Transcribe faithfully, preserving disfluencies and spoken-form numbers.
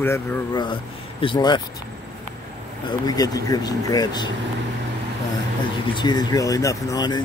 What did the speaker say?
Whatever uh, is left, uh, we get the dribs and drabs. Uh, as you can see, there's really nothing on it.